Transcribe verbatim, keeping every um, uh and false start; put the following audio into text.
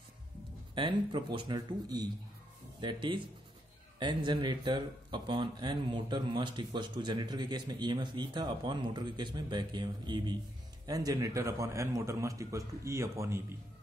N proportional to E, that is N generator upon N motor must equals to, generator के case में E M F E था, upon motor के case में back E M F E B. N generator upon N motor must equals to E upon E B.